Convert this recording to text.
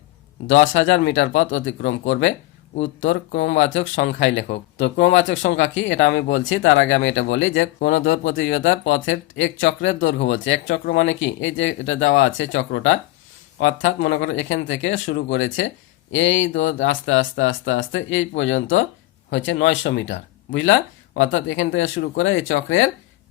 10,000 metre পথ অতিক্রম করবে। উত্তর ক্রমবাচক সংখ্যায় লেখক। তো ক্রমবাচক সংখ্যা কি এটা আমি বলছি, তার আগে আমি এটা বলি যে কোনো দৌড় প্রতিযোগিতার পথের এক চক্রের দৈর্ঘ্য বলছে। এক চক্র মানে কি, এই যে এটা দেওয়া আছে চক্রটা, অর্থাৎ মনে করো এখান থেকে শুরু করেছে এই দৌড় আস্তে আস্তে আস্তে আস্তে এই পর্যন্ত হচ্ছে 900 মিটার, বুঝলা? অর্থাৎ এখান থেকে শুরু করে এই চক্রের